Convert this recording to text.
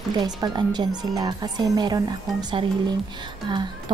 Guys, pag andyan sila kasi meron akong sariling